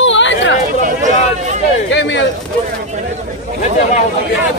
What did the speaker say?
Entra. ¿Qué miedo? Mete abajo también.